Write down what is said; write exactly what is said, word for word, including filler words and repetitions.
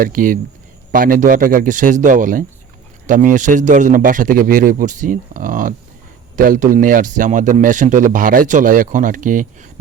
আর কি পানি দেওয়াটাকে আর কি সেচ দেওয়া বলে। তো আমি সেচ দেওয়ার জন্য বাসা থেকে বের হয়ে পড়ছি, তেল তুল নিয়ে আসছি। আমাদের মেশিনটা হলো ভাড়ায় চলায় এখন আর কি।